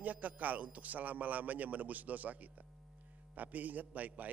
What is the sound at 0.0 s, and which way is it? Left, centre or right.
A man's voice, right.